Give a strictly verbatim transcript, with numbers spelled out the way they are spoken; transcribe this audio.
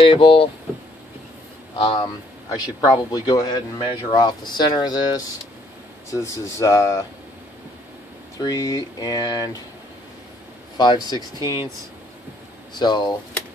Table. Um, I should probably go ahead and measure off the center of this. So this is uh, three and five sixteenths. So.